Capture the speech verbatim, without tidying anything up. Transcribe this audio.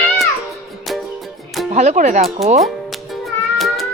ভালো করে রাখো।